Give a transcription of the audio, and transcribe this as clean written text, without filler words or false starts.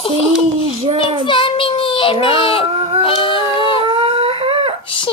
Seni yiyeceğim. Lütfen beni yeme.